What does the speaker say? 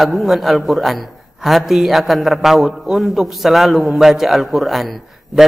Keagungan Al-Quran, hati akan terpaut untuk selalu membaca Al-Quran dan